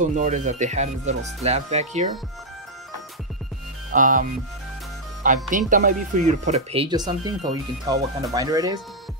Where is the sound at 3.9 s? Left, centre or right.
Right.